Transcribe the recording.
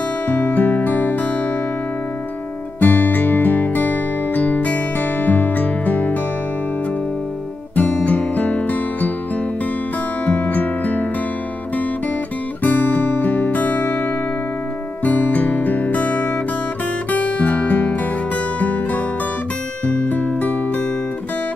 (no speech)